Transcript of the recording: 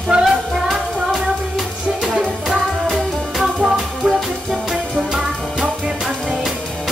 But now there'll be a change inside of me. I walk will be different to my talk and my name.